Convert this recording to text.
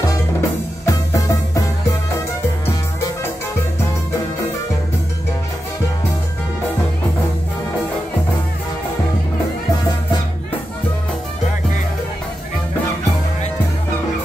(no speech)